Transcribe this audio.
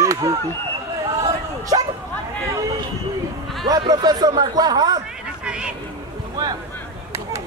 Ué, professor, marcou errado.